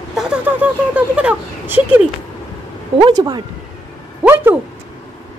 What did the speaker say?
দাও দাও দাও দাও দাও দাও, মুখে দাও শিগগিরই। ওই যে বার্ড, ওই তো।